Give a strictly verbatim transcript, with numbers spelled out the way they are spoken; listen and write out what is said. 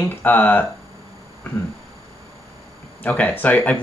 Uh, okay, so I, I